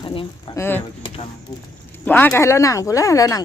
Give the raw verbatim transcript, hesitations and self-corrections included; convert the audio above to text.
อันนี้เออ ไปกินตำกุ้ง บ่อาก็ให้เรานั่งพุ่นละเรานั่ง.